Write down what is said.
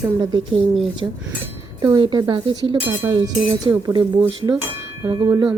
তোমরা দেখেই নিয়েছো। তো এটা বাকি ছিল, পাপা এসে গেছে, ওপরে বসলো, আমাকে বললো।